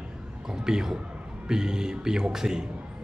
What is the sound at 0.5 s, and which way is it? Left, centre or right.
A man's voice, centre.